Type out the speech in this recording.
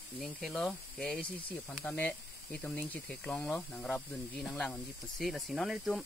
Ning thelo KAAC aphan tame itum ning chitheklonglo, nangrapdunji nanglangdunji pusi. Lasi non itum.